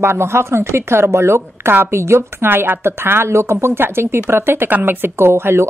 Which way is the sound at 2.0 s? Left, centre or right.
Right.